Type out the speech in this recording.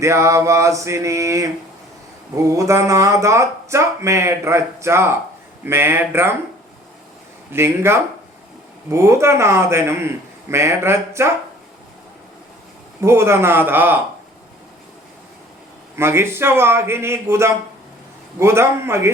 വിദ്യാവാസിനി. ഭൂതനാഥാച്ച മേഢ്രച്ച, മേഢ്രം ലിംഗം ഭൂതനാഥനും, മേഢ്രച്ച ഭൂതനാഥ. മഹിഷവാഹിനി ഗുദം, ഗുദം.